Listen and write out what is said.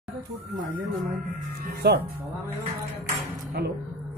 Sir, hello.